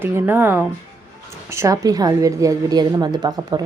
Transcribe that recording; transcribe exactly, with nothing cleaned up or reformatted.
பார்த்திங்கன்னா shopping hall விடுதி, அது விடியாது நம்ம வந்து பார்க்க போகிறோம்.